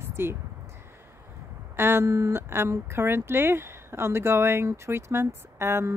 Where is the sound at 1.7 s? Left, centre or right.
Right.